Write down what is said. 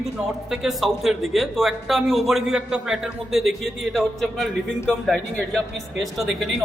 North থেকে সাউথের দিকে। তো একটা আমি ওভারভিউ একটা ফ্ল্যাটের মধ্যে দেখিয়ে দিই। এটা হচ্ছে আপনার living cum dining area. আপনি স্পেসটা দেখে নিন।